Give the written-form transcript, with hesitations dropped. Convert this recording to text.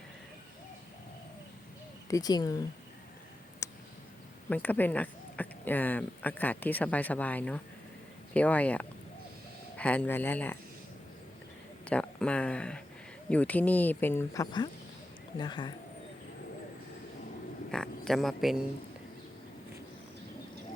ที่จริง มันก็เป็น อากาศที่สบายๆเนาะ พี่อ้อยอะ แพลนไว้แล้วแหละ จะมา อยู่ที่นี่เป็นพักๆนะคะ จะมาเป็น